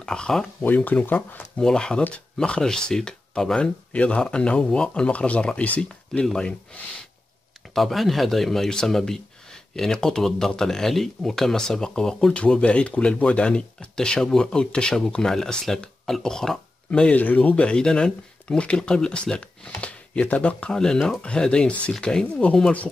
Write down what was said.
آخر، ويمكنك ملاحظة مخرج السلك، طبعا يظهر أنه هو المخرج الرئيسي لل line. طبعا هذا ما يسمى ب يعني قطب الضغط العالي، وكما سبق وقلت هو بعيد كل البعد عن التشابه أو التشابك مع الأسلاك الأخرى، ما يجعله بعيدا عن مشكل قلب الأسلاك. يتبقى لنا هذين السلكين وهما.